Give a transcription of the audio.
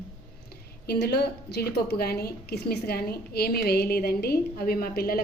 ఇందులో జీడిపప్పు కానీ కిస్మిస్ కానీ ఏమీ వేయలేదండి. అవి మా పిల్లల.